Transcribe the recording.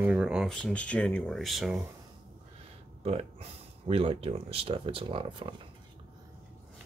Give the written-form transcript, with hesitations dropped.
We were off since January, so, but we like doing this stuff. It's a lot of fun.